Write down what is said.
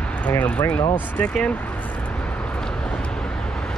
I'm gonna bring the whole stick in.